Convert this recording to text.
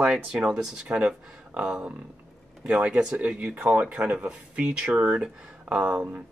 Lights, you know, this is kind of, you know, I guess you call it kind of a featured